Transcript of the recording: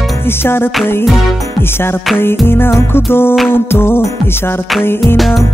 Ishaartay, ishaartay inaan ku doonto, ishaartay inaan.